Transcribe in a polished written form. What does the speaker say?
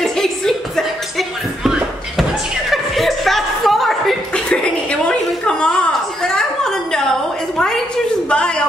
18 seconds. Fast forward. Granny, it won't even come off. What I want to know is why didn't you just buy a